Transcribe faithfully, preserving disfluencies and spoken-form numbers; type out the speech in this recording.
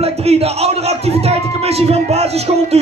Plek drie, de ouderactiviteitencommissie van basisschool.